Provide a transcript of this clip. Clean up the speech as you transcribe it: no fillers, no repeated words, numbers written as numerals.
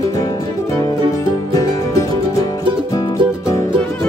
(no speech)